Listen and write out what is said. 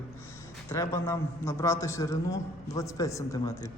Треба нам набрати ширину 25 см.